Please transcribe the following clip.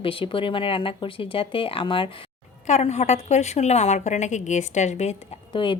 বেশি পরিমাণে রান্না করছি যাতে আমার, কারণ হঠাৎ করে শুনলাম আমার ঘরে নাকি গেস্ট আসবে, তো।